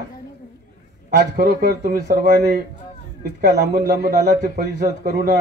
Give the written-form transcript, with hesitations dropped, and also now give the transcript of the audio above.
आज खरोखर तुम्ही सर्वांनी इतका लांबून लांबून आला, ते परिसर करुणा.